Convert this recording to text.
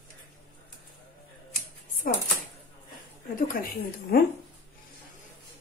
صافي هادو كنحيدوهم.